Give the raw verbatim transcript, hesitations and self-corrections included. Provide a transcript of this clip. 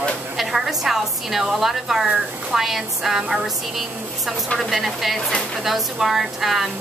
At Harvest House, you know, a lot of our clients um, are receiving some sort of benefits, and for those who aren't, um,